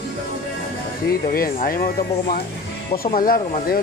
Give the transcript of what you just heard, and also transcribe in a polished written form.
Despacito, bien. Ahí me gusta un poco más. Vos sos más largo, Mateo.